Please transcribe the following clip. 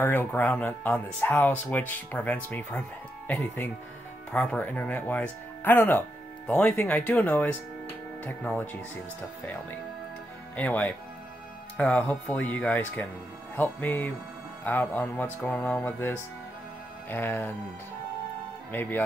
Burial ground on this house, which prevents me from anything proper internet-wise. I don't know. The only thing I do know is technology seems to fail me. Anyway, hopefully you guys can help me out on what's going on with this, and maybe